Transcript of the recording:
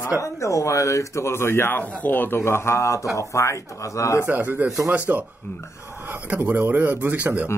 なんでお前の行くところ、そう、ヤッホーとかハーとかファイとかさ。でさ、それで友達と、多分これ俺が分析したんだよ。